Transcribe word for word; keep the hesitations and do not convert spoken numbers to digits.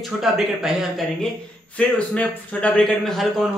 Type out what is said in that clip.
छोटा ब्रैकेट पहले हल करेंगे, फिर उसमें छोटा ब्रैकेट में हल कौन।